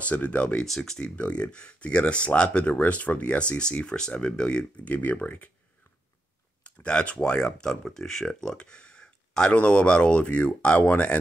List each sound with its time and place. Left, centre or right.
0.0 s speech: left
0.7 s speech: centre; by 5.5 s left
6.6 s speech: centre